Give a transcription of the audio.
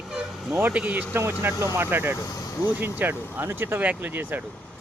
నోటికి ఇష్టం వచ్చినట్లు మాట్లాడాడు, దూషించాడు, అనుచిత వ్యాఖ్యలు చేశాడు.